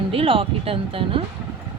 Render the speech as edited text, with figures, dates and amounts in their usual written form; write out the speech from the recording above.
Locket అంతాను.